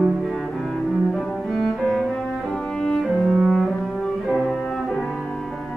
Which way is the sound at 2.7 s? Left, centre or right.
Centre.